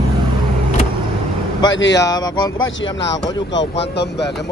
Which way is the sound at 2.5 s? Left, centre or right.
Left.